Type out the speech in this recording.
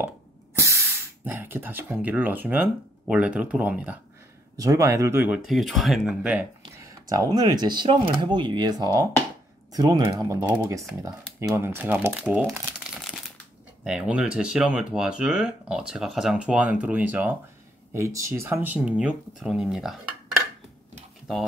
네, 이렇게 다시 공기를 넣어주면 원래대로 돌아옵니다. 저희 반 애들도 이걸 되게 좋아했는데, 자, 오늘 이제 실험을 해보기 위해서 드론을 한번 넣어보겠습니다. 이거는 제가 먹고, 네, 오늘 제 실험을 도와줄 제가 가장 좋아하는 드론이죠. H36 드론입니다. 이렇게 넣어.